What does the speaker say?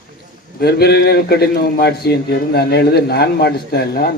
ಬೇರೆ ಬೇರೆ ಕಡೆನೂ ಮಾಡಿಸಿ ಅಂತ ಹೇಳಿದ್ರು. ನಾನು ಹೇಳಿದೆ, ನಾನು ಮಾಡಿಸ್ತಾ ಇಲ್ಲ.